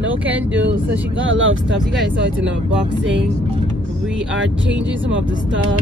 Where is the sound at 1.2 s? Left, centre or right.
Right.